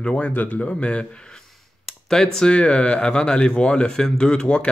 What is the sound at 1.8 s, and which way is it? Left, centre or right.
Speech, centre.